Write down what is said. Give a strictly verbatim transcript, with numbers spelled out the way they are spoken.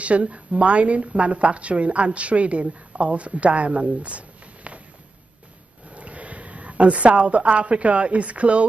Mining, manufacturing and trading of diamonds. And South Africa is close.